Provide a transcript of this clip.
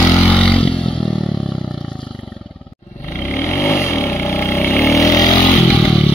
(no speech)